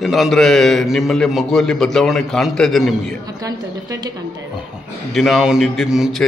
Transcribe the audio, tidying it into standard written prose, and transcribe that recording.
ಅಂದರೆ ನಿಮ್ಮಲ್ಲಿ ಮಗುವಲ್ಲಿ ಬದಲಾವಣೆ ಕಾಣ್ತಾ ಇದೆ ನಿಮಗೆ? ಕಾಣ್ತಾ, ಡೆಫಿನೆಟ್ಲಿ ಕಾಣ್ತಾ ಇದೆ. ದಿನ ಅವನು ಇದ್ದಿದ್ದು ಮುಂಚೆ.